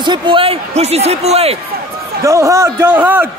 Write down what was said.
Hip away, push his hip away. Don't hug, don't hug.